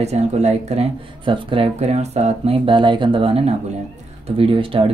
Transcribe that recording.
Channel को like करें, subscribe करें और साथ में ही बेल आइकन दबाना ना भूलें। तो वीडियो स्टार्ट।